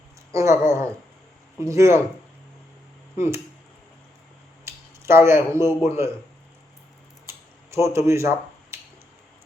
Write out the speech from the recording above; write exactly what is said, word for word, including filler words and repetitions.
อร่อยครับ กุนเชียง อืม เจ้าใหญ่ของเมืองอุบลเลย โชติทวีทรัพย์